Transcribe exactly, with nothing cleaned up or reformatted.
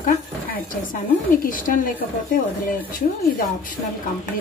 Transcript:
Add చేశాను. మీకు ఇష్టం లేకపోతే వదిలేయచ్చు, ఇది ఆప్షనల్ కంప్లీట్.